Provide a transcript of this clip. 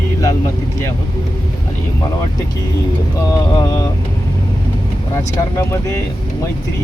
लाल मातीतले आहोत आणि मला वाटतं की राजकारणामध्ये मैत्री.